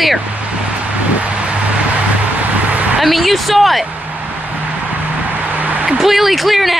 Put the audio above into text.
Clear. I mean, you saw it. Completely clear now.